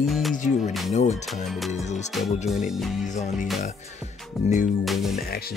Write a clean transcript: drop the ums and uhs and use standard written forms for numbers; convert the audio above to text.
Knees, you already know what time it is. Those double jointed knees on the new women action.